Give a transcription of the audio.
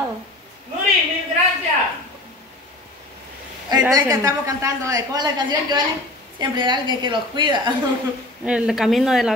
Nuri, mil gracias. Entonces que estamos cantando, ¿cómo es la canción, Johnny? Siempre hay alguien que los cuida. El camino de la